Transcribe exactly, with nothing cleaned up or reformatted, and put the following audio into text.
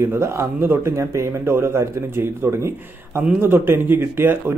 ചെയ്യുന്നത്. അന്ന് തൊട്ട് ഞാൻ പേയ്മെൻറ്റ് ഓരോ കാര്യത്തിനും ചെയ്തു തുടങ്ങി. അന്ന് തൊട്ട് എനിക്ക് കിട്ടിയ ഒരു